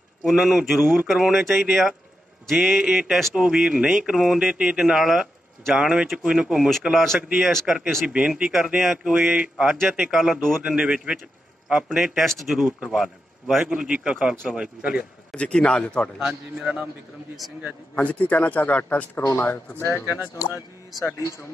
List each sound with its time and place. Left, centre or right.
0.2 s speech: centre
7.2 s speech: centre
7.4 s speech: centre
8.1 s speech: centre
10.1 s speech: centre
10.6 s speech: centre
12.2 s speech: centre
13.0 s a man's voice: centre
13.7 s speech: centre
15.3 s a man's voice: centre
16.3 s a man's voice: centre
17.9 s a man's voice: left
19.8 s speech: left